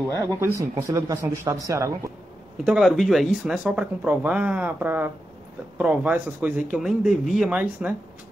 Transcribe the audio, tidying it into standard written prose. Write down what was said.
É alguma coisa assim, Conselho de Educação do Estado do Ceará, alguma coisa. Então, galera, o vídeo é isso, né? Só para comprovar, para provar essas coisas aí que eu nem devia, mas, né?